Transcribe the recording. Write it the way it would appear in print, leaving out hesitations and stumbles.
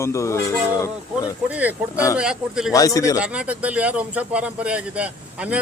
ಒಂದು ಕೊಡಿ, ಕೊಡಿ, ಕೊಡ್ತಾ ಇಲ್ಲ, ಯಾಕೆ ಕೊಡ್ತಿಲ್ಲ? ಈಗ ನೋಡಿ, ವಾಯ್ಸ್ ಇದೆಯಲ್ಲ. ಕರ್ನಾಟಕದಲ್ಲಿ ಯಾರು ವಂಶ ಪಾರಂಪರ್ಯ ಆಗಿದೆ 12.